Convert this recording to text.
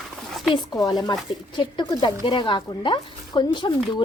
తీసుకోవాలి మట్టి. చెట్టుకు దగ్గర కాకుండా కొంచెం దూరం.